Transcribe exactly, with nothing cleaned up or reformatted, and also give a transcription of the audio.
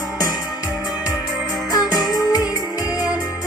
Aku ingin.